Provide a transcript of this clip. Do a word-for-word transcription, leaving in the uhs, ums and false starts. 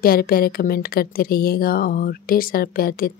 प्यारे प्यारे कमेंट करते रहिएगा और ढेर सारा प्यार देते।